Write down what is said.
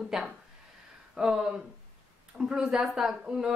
Puteam. În plus de asta, uneori